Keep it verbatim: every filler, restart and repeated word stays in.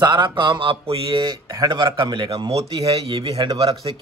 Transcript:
सारा काम आपको ये हैंडवर्क का मिलेगा। मोती है, ये भी हैंडवर्क से।